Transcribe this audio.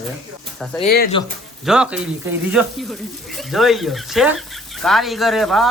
એ જો જો કઈ કઈ જો જોઈ લ્યો છે કારીગર હે ભાઈ.